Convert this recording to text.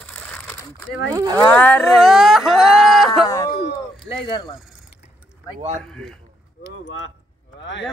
ले भाई। अरे ले इधर ला। वाह।